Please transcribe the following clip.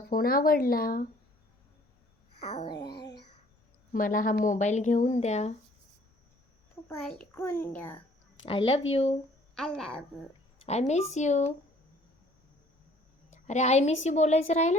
Phone आवडला. आवडला. मला हा मोबाईल घेऊन द्या. मोबाईल कोण? I love you. I love you. I miss you. अरे, I miss you बोलायचं राहिलं.